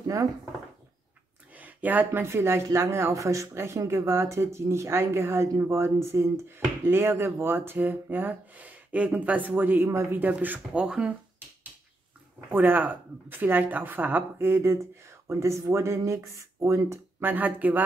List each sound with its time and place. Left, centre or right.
0.0 s a sound: right
1.6 s speech: right
2.2 s speech: right
10.8 s speech: centre
12.4 s speech: right
17.2 s speech: right